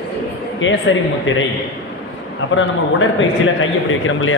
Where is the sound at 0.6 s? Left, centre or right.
Left.